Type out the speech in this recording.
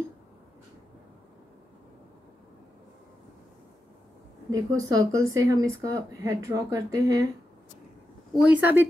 देखो सर्कल से हम इसका हेड ड्रॉ करते हैं। कोई सा भी।